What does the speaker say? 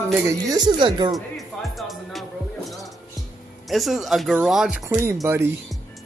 Nigga, this is a maybe 5,000 now, bro. We have not. This is a garage queen, buddy.